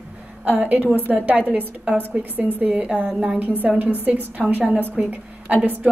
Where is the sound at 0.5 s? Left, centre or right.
Right.